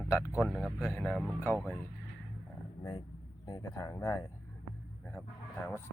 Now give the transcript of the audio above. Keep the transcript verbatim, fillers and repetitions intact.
ตัดก้นนะครับ เพื่อให้น้ำมันเข้าไป ในในกระถางได้ นะครับกระถางวัส